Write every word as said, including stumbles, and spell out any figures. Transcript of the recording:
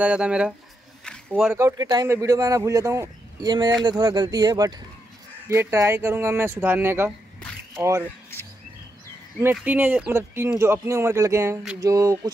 जाता मेरा। वर्कआउट के टाइम में वीडियो बनाना भूल जाता हूँ, ये मेरे अंदर थोड़ा गलती है, बट ये ट्राई करूँगा मैं सुधारने का। और मैं टीनेज मतलब टीन जो अपनी उम्र के लड़के हैं जो कुछ।